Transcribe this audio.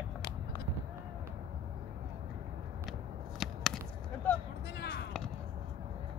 എടുത്തോ.